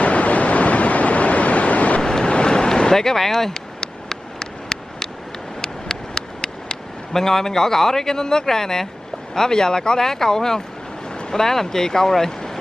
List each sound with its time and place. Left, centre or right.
0.0 s waves: left
2.0 s boat: left
3.8 s a sound: left
5.6 s vehicle: left
7.1 s speech: centre